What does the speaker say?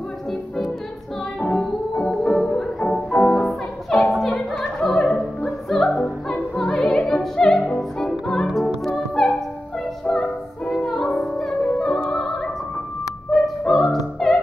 Durch die Finger zwei nur, was ein Kind der Natur und so ein Weiden schönsten Band, so fett mein Schwarzen auf dem Land. Und fragt.